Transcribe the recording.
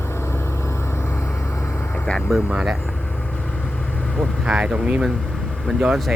อาจารย์เบิ้มมาแล้ว โอ้ถ่ายตรงนี้มันย้อนแส